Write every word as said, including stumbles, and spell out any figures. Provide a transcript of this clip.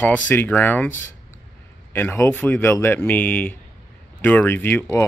Call City Grounds, and hopefully they'll let me do a review. Well,